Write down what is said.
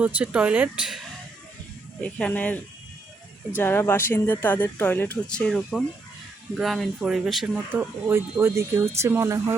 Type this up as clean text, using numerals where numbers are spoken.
হচ্ছে টয়লেট। এখানের যারা বাসিন্দা তাদের টয়লেট হচ্ছে এরকম গ্রামীণ পরিবেশের মতো। ওইদিকে হচ্ছে মনে হয়।